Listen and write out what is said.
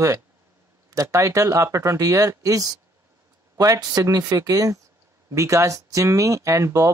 The title After 20 Years is quite significant because Jimmy and Bob